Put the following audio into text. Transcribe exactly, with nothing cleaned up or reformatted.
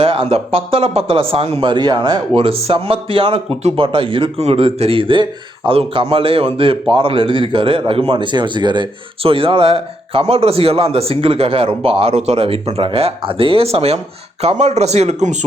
அந்த பத்தல பத்தல சாங் மாதிரியான ஒரு செம்மத்தியான குத்துப்பாட்டாக இருக்குங்கிறது தெரியுது. அதுவும் கமலே வந்து பாடல் எழுதியிருக்காரு, ரகுமான் இசையமைச்சிருக்காரு. ஸோ இதனால் கமல் ரசிகர்லாம் அந்த சிங்கிளுக்காக ரொம்ப ஆர்வத்தோட வெயிட் பண்ணுறாங்க. அதே சமயம் கமல் ரசிகர்களுக்கும்.